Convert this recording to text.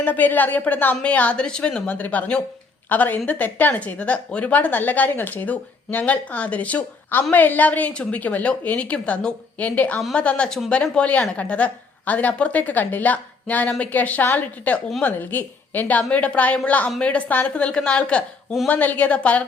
എന്ന പേരിൽ അറിയപ്പെടുന്ന അമ്മയെ ആദരിച്ചുവെന്നും മന്ത്രി പറഞ്ഞു. അവർ എന്ത് തെറ്റാണ് ചെയ്തത്? ഒരുപാട് നല്ല കാര്യങ്ങൾ ചെയ്തു. ഞങ്ങൾ ആദരിച്ചു. അമ്മ എല്ലാവരെയും ചുംബിക്കുമല്ലോ, എനിക്കും തന്നു. എന്റെ അമ്മ തന്ന ചുംബനം പോലെയാണ് കണ്ടത്. അതിനപ്പുറത്തേക്ക് കണ്ടില്ല. ഞാൻ അമ്മയ്ക്ക് ഷാൾ ഇട്ടിട്ട് ഉമ്മ നൽകി. എന്റെ അമ്മയുടെ പ്രായമുള്ള അമ്മയുടെ സ്ഥാനത്ത് നിൽക്കുന്ന ആൾക്ക് ഉമ്മ നൽകിയത്.